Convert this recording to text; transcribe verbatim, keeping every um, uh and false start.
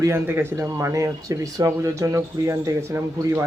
ঘুড়ি আনতে গেছিলাম, মানে হচ্ছে বিশ্বকর্মা পুজোর জন্য ঘুড়ি আনতে গেছিলাম। ঘুড়ি।